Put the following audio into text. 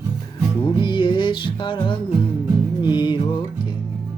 우리의 사랑은 이렇게.